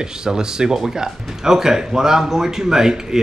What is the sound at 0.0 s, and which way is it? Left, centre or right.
Speech, right.